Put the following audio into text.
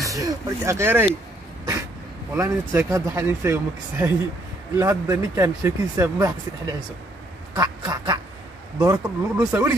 Marka akheeray, wallahi nin sheeko hadda waxaan idin sheegay ma kasaayey ilaa hadda. Ninkan sheekadiisa madaxa kasii dhexdhexayso, qac qac qac, dooro lagu dhuusaa weligeed.